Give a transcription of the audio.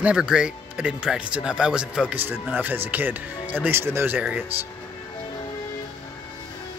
Never great. I didn't practice enough. I wasn't focused enough as a kid, at least in those areas.